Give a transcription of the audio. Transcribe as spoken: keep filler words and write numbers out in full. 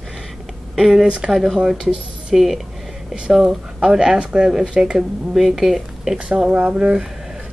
And it's kind of hard to see it. So I would ask them if they could make it accelerometer.